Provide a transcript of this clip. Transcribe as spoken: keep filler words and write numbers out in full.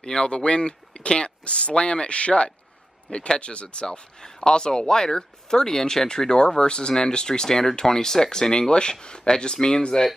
You know, the wind can't slam it shut. It catches itself. Also a wider thirty inch entry door versus an industry standard twenty-six. In English, that just means that